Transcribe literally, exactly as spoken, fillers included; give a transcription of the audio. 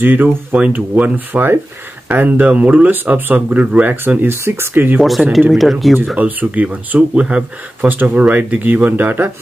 zero point one five, and the modulus of subgrade reaction is six kilograms per centimeter cube, which is also given. So we have first of all write the given data.